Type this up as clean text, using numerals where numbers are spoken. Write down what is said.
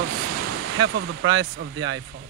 Half of the price of the iPhone.